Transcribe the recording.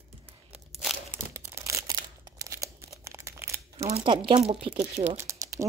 I want that Jumbo Pikachu.